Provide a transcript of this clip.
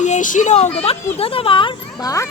Yeşil oldu. Bak burada da var. Bak.